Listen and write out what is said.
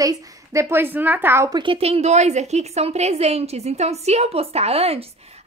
Depois do Natal, porque tem dois aqui que são presentes. Então, se eu postar antes,